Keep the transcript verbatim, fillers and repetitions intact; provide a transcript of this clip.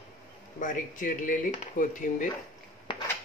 बारीक चिरलेली कोथिंबीर.